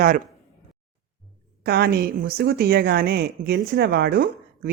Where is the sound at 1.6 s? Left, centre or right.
Right.